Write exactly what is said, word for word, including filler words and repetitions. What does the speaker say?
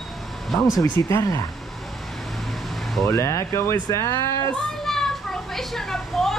Vamos a visitarla. Hola, ¿cómo estás? Hola, Professional.